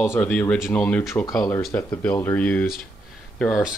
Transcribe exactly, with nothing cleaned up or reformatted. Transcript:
Are the original neutral colors that the builder used. There are